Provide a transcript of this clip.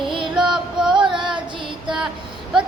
নীল পরাজিতা।